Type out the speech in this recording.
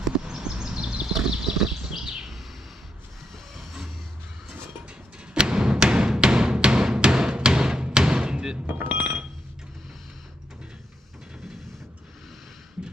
Şimdi.